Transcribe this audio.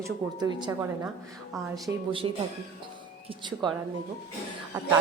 কিছু করতেও ইচ্ছা করে না, আর সেই বসেই থাকি, কিচ্ছু করার নেই গো। আর।